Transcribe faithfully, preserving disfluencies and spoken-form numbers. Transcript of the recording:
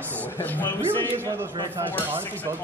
It really is one of those rare times where honestly both.